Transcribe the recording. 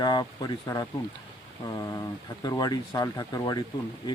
या परिसरातून ठाकरवाडी, साल ठाकरवाडीतून एक.